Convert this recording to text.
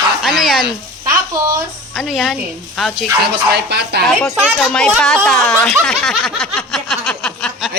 Ano yan? Tapos, Ano yan? Chicken. Ah, chicken. Tapos may pata. Tapos ito, may pata.